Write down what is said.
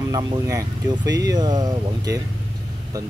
50.000 chưa phí vận chuyển. Tình.